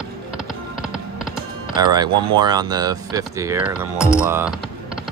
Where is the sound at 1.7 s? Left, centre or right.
Centre.